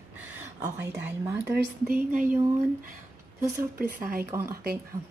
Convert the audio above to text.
Okay, dahil Mother's Day ngayon, susurprisahin ko ang aking